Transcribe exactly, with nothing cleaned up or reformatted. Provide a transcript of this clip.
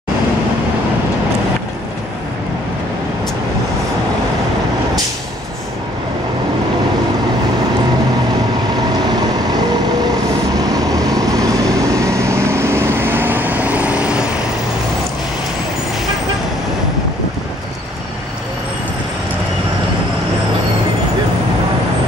(no speech)